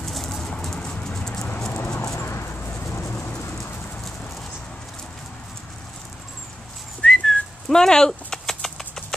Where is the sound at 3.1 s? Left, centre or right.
Left.